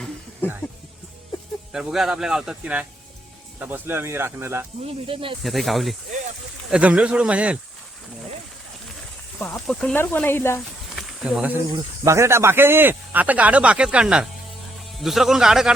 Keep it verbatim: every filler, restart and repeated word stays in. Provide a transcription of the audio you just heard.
नाही. तर बघूया आता आपल्या गावतात की नाही. आता बसलोय आम्ही राखण्याला. आता गावली. ए, जमिनीवर सोडून मजा येईल. बाप पकडणार कोण आहे हिला? काय मगासारखी बुडू. बाकी बाकी आता गाडं बाक्यात काढणार, दुसरं कोण गाडं काढ.